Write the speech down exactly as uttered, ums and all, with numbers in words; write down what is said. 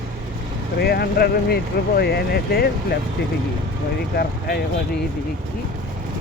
Three hundred metre പോയതിനായിട്ട് ലെഫ്റ്റിലേക്ക് വഴി, കറക്റ്റായ വഴിയിലേക്ക്.